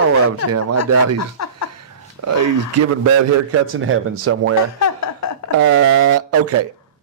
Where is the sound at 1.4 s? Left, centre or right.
Left.